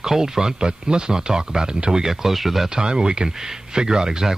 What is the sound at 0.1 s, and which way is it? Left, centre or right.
Speech, centre.